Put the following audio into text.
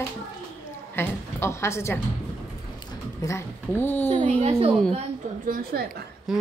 哎，哦，它是这样，你看，这个应该是我跟准准睡吧。